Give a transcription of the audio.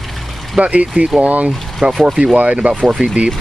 About 8 feet long, about 4 feet wide, and about 4 feet deep.